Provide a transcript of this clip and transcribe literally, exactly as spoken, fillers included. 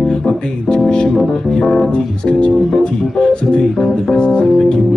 I aim to assure humanity's continuity. So feed on the message ambiguity.